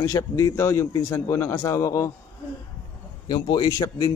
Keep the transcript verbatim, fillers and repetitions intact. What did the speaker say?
Chef dito, yung pinsan po ng asawa ko. Yung po ay chef din.